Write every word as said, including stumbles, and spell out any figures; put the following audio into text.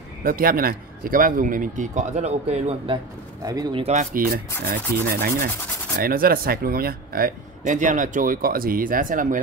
Lớp thép như này thì các bác dùng để mình kỳ cọ rất là ok luôn. Đây, đấy, ví dụ như các bác kỳ này, đấy, kỳ này đánh như này, đấy, nó rất là sạch luôn các bác nhá. Đấy, lên cho em là chổi cọ dỉ, giá sẽ là mười lăm.